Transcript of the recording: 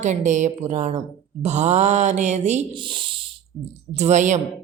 మార్కండేయ పురాణం. భా అనేది ద్వయం.